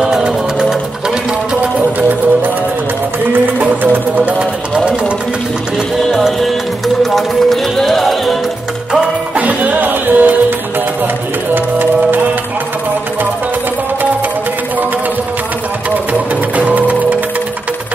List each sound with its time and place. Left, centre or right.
0.0 s music: centre
1.5 s music: right
3.5 s music: right
4.7 s a sound: right
7.0 s music: centre
9.3 s music: right
11.5 s music: right
16.1 s music: right